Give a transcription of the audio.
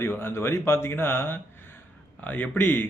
அந்த வரி பார்த்தீங்கன்னா எப்படி?